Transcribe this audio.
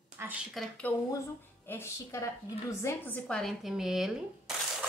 A xícara que eu uso é xícara de 240 ml.